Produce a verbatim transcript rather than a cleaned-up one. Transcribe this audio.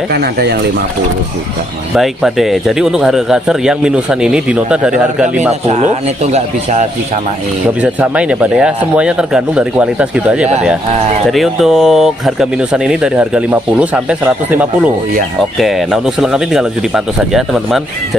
Kan ada yang lima puluh juga, Mas. Baik Pak De. Jadi untuk harga kacer yang minusan ini dinota dari harga lima puluh itu nggak bisa disamain. Nggak bisa disamain ya Pak De ya. Semuanya tergantung dari kualitas gitu aja ya Pak De ya. Jadi untuk harga minusan ini dari harga lima puluh sampai seratus lima puluh. Iya. Oke. Nah untuk selengkapnya tinggal lanjut dipantau saja teman-teman.